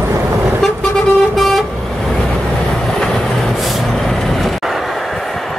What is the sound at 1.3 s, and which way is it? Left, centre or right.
Vehicle, centre.